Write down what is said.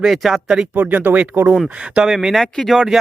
4 তারিখ পর্যন্ত ওয়েট করুন। তবে মীনাক্ষী ঝড়।